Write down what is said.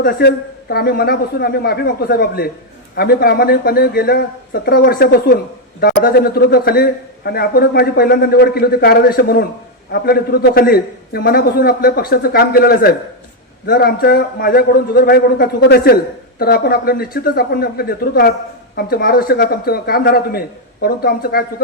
असेल तर आम्ही मनापासून आम्ही माफी मागतो साहेब आपले. आम्ही प्रामाणिकपणे गेल्या 17 वर्षापासून दादाच्या नेतृत्वाखाली आणि आपणच माझी पहिल्यांदा निवड केली होती कार्याध्यक्ष म्हणून, आपल्या नेतृत्वाखाली मी मनापासून आपल्या पक्षाचं काम केलेलं आहे साहेब. जर माझ्याकडून, जुबेरभाईकडून काय चुकत असेल तर आपण आपल्या निश्चितच आपण आपले नेतृत्व आहात, आमचे मार्गदर्शक आहात, आमचं कान धरा तुम्ही, परंतु आमचं काय चुकत.